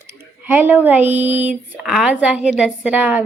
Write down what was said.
Hello guys, आज आहे दसरा.